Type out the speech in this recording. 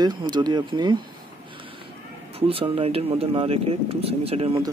যদি আপনি ফুল সানলাইটের মধ্যে না রেখে একটু সেমি সাইডের মধ্যে।